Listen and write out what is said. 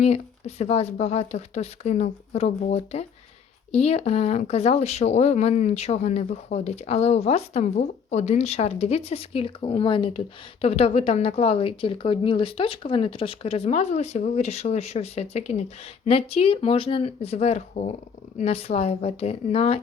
З вас багато хто скинув роботи і казали, що ой, у мене нічого не виходить. Але у вас там був один шар. Дивіться, скільки у мене тут. Тобто ви там наклали тільки одні листочки, вони трошки розмазалися, і ви вирішили, що все, це кінець. На ті можна зверху наслаювати, на